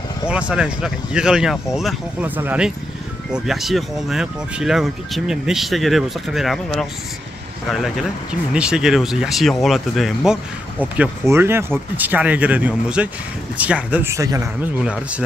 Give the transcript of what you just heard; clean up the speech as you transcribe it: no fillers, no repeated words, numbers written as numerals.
Xohlasalaring shunaqa yig'ilgan holda, xohlasalaring xo'p, yashil holda ham topishinglar mumkin. Kimga nechta kerak bo'lsa qilib beramiz. Mana qaranglar akalar, kimga nechta kerak bo'lsa yashil holatida ham bor, olib kelib qo'yilgan. Xo'p, ichkariga kiradigan bo'lsak, ichkarida ustakalarimiz bularni.